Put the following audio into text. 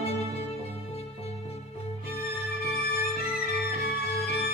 (no speech)